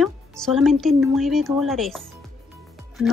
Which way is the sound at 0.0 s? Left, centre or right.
Centre.